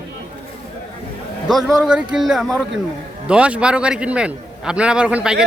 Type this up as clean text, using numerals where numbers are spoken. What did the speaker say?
10-12 গাড়ি কিনলে আমারও কিনবো। 10-12 গাড়ি কিনবেন আপনারা আবার ওখানে পাইকারি।